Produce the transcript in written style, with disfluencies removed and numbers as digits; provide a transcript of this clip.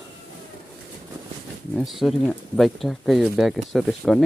यसरी यहाँ बाइक ट्याक्कै यो ब्याग यसो रेस्ट गर्ने।